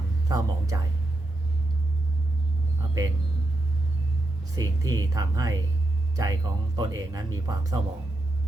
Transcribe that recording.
เศร้าหมองใจ เป็น สิ่งที่ทำให้ใจของตนเองนั้นมีความเศร้าหมอง